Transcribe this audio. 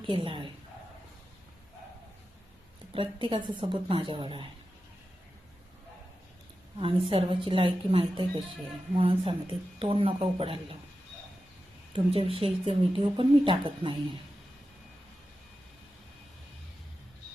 केला आहे. प्रत्येकाचा सबूत माझ्यावर आहे आणि सर्वाची लायकी माहीत आहे कशी आहे, म्हणून सांगते, तोंड नका उघडायला लावू. तुमच्याविषयीचे व्हिडिओ पण मी टाकत नाही आहे.